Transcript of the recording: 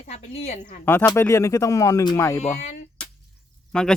ถ้าไปเรียนหั่น อ๋อ ถ้าไปเรียนนี่คือต้อง ม.1 ใหม่บ่ แม่น มันก็